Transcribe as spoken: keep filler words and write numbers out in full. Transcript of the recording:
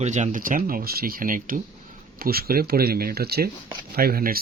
করে জানতে চান, অবশ্যই এখানে একটু পুশ করে পড়ে নেবেন। এটা হচ্ছে ফাইভ হান্ড্রেড।